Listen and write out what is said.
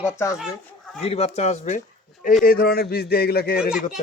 বাচ্চা আসবে, গির বাচ্চা আসবে, এই ধরনের বীজ দিয়ে এগুলাকে রেডি করতে।